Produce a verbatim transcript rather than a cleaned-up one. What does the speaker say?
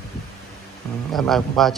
Ừ, em này cũng ba.